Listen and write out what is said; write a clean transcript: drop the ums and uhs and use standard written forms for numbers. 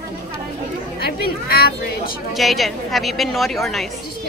I've been average. Jaden, have you been naughty or nice?